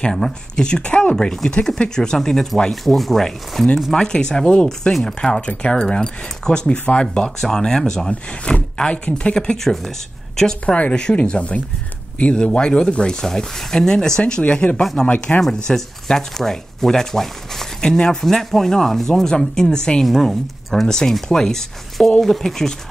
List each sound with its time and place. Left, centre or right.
0.6 s speech: centre
14.4 s speech: left
15.6 s speech: centre
18.2 s speech: centre
20.1 s speech: centre